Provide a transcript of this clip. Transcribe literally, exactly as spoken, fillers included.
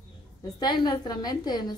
Está en nuestra mente, en